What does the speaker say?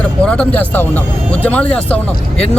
పోరాటం చేస్తూ ఉన్నాం, ఉద్యమాలు చేస్తూ ఉన్నాం. ఎన్నో.